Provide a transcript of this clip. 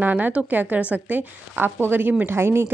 बनाना है तो क्या कर सकते हैं, आपको अगर ये मिठाई नहीं।